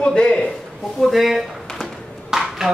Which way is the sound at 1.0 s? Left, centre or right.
Centre.